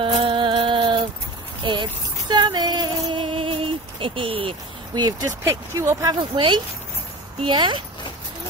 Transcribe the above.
It's Sammy. We have just picked you up, haven't we? Yeah?